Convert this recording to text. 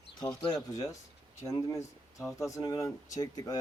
Tahta yapacağız. Kendimiz tahtasını falan çektik.